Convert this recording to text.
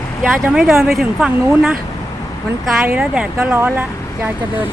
ยายจะไม่เดินไปถึงฝั่งนู้นนะ มันไกลแล้วแดดก็ร้อนแล้ว ยายจะเดิน